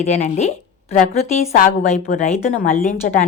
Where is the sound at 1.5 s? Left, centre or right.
Left.